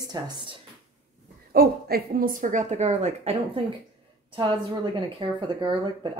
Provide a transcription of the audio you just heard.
Test. Oh, I almost forgot the garlic. I don't think Todd's really going to care for the garlic, but